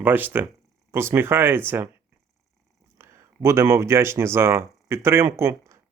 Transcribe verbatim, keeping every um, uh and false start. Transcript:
Бачите, посміхається. Будемо вдячні за підтримку.